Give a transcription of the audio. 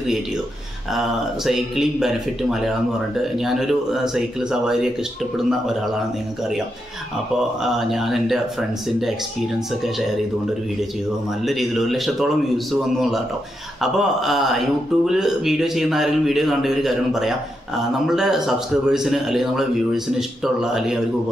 Create ചെയ്തു. Cycling benefit Malayalam എന്ന് പറഞ്ഞിട്ട്. ഞാനൊരു സൈക്കിൾ സവാരിയൊക്കെ ഇഷ്ടപ്പെടുന്ന ഒരാളാണ്, നിങ്ങൾക്കറിയാം. അപ്പോൾ ഞാൻ എന്റെ ഫ്രണ്ട്സിന്റെ എക്സ്പീരിയൻസ് ഒക്കെ ഷെയർ ചെയ്തുകൊണ്ടൊരു വീഡിയോ ചെയ്തു. നല്ല രീതിയിൽ 1 ലക്ഷത്തോളം വ്യൂസ് വന്നു കേട്ടോ. അപ്പോൾ യൂട്യൂബിൽ വീഡിയോ ചെയ്യുന്ന ആരെങ്കിലും വീഡിയോ കണ്ടവർ കാര്യം പറയാം, നമ്മളുടെ സബ്സ്ക്രൈബേഴ്സിന് അല്ലെങ്കിൽ നമ്മുടെ വ്യൂവേഴ്സിന് ഇഷ്ടമുള്ള അല്ലെങ്കിൽ അവർക്ക്